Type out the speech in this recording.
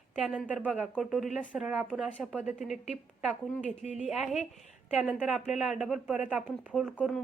त्यानंतर बघा, कटोरीला सरळ आपण अशा पद्धतीने टिप टाकून घेतलेली आहे. त्यानंतर आपल्याला डबल परत आपण फोल्ड करून.